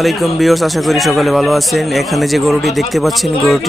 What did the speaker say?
আলাইকুম ভিউয়ার্স, আশা করি সকলে ভালো আছেন। এখানে যে গরুটি দেখতে পাচ্ছেন গরুটি